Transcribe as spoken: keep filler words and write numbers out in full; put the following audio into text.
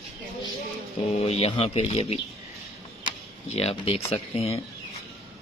तो यहाँ पे ये भी ये आप देख सकते हैं।